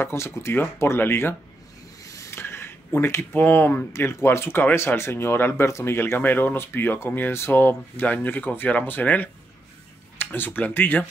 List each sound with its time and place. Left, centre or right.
0.0 s speech: left
2.3 s speech: left
5.7 s speech: left
5.9 s speech: left